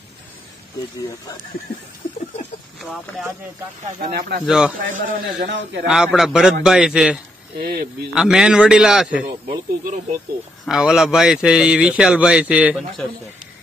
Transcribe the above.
જો આ આપણા ભરતભાઈ છે, આ મેન વડીલ આ છે, આ ઓલા ભાઈ છે એ વિશાલભાઈ છે.